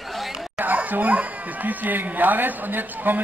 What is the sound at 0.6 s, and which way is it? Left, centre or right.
Speech, right.